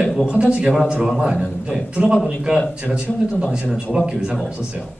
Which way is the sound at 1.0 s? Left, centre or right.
Centre.